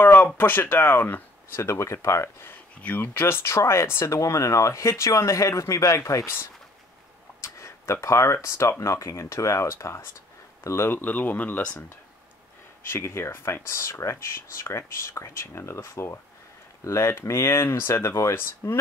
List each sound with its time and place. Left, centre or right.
0.0 s a sound: left
0.4 s speech: left
2.8 s speech: left
3.1 s speech: left
7.4 s speech: left
12.8 s speech: left